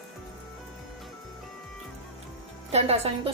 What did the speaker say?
Dan rasanya itu